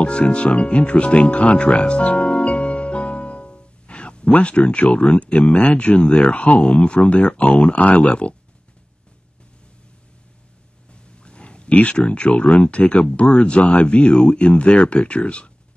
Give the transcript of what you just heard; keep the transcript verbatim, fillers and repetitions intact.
In some interesting contrasts. Western children imagine their home from their own eye level. Eastern children take a bird's eye view in their pictures.